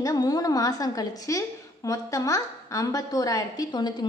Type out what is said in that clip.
3 மாதம் கழித்து மொத்தமாக 51,093.